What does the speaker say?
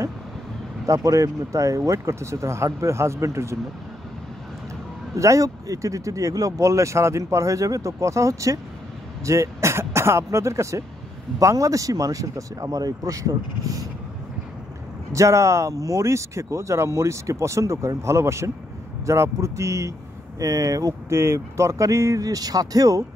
তারপরে তাই ওয়েট করতেছে তার হাজব্যান্ডের জন্য। যাই হোক, ইত্যাদি ইত্যাদি, এগুলো বললে সারাদিন পার হয়ে যাবে। তো কথা হচ্ছে যে আপনাদের কাছে, বাংলাদেশি মানুষের কাছে আমার এই প্রশ্ন, যারা মরিচ খেকো, যারা মরিচকে পছন্দ করেন, ভালোবাসেন, যারা প্রতি উক্তে তরকারির সাথেও।